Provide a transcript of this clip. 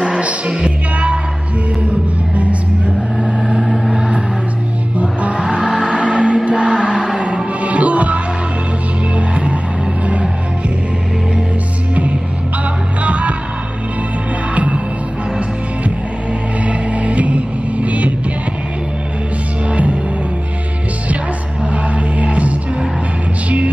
She got you mesmerized while I die. Why would you ever kiss me? I'm not even half as pretty. You gave me sweater. It's just polyester. But you.